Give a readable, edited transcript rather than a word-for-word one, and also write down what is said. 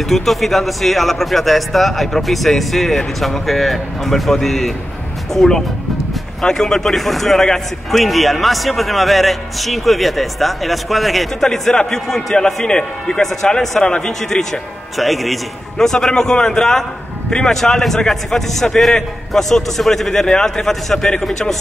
Il tutto affidandosi alla propria testa, ai propri sensi e diciamo che ha un bel po' di culo. Anche un bel po' di fortuna, ragazzi. Quindi al massimo potremo avere 5 via testa e la squadra che totalizzerà più punti alla fine di questa challenge sarà la vincitrice. Cioè i grigi. Non sapremo come andrà. Prima challenge, ragazzi, fateci sapere qua sotto se volete vederne altre, fateci sapere, cominciamo.